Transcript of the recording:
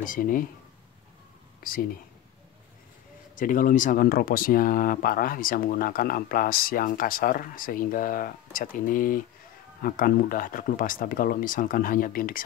Di sini ke sini. Jadi kalau misalkan roposnya parah, bisa menggunakan amplas yang kasar sehingga cat ini akan mudah terkelupas. Tapi kalau misalkan hanya bintik